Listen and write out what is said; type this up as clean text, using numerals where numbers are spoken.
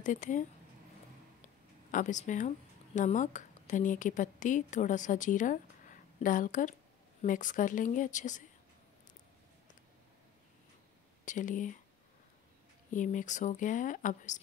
देते हैं। अब इसमें हम नमक, धनिया की पत्ती, थोड़ा सा जीरा डालकर मिक्स कर लेंगे अच्छे से। चलिए ये मिक्स हो गया है। अब